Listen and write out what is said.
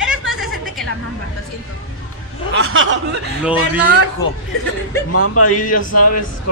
Eres más decente que la Mamba, lo siento. Lo dijo. Mamba ahí, ya sabes.